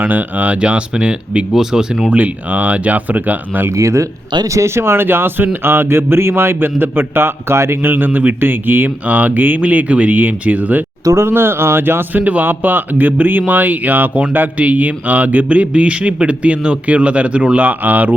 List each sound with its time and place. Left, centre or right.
0.0 s speech: right
0.6 s speech: right
2.0 s speech: right
3.8 s speech: right
4.5 s a man's voice: right
7.9 s a man's voice: right
9.0 s speech: right
11.0 s speech: right
11.3 s a man's voice: right
12.2 s speech: right